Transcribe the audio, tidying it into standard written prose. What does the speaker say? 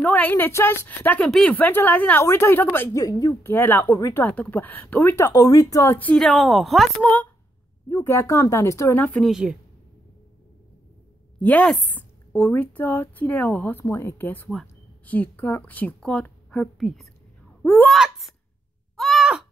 Know that in the church that can be evangelizing that Orito you talk about, you get like Orito I talk about Orito cheated on her husband. You get calm down, the story not finished yet. Yes, Orito cheated on her husband, and guess what? She caught herpes. What? Oh!